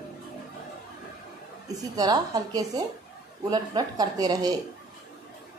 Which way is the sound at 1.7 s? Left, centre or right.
Centre.